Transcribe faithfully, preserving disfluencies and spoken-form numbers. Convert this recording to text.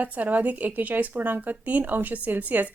सर्वाधिक एकेचाळीस पूर्णांक तीन अंश सेल्सिअस.